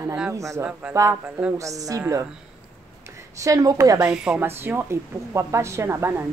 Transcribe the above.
Analyse pas possible. Chaîne moko ya ba information et pourquoi pas chaîne ya bana.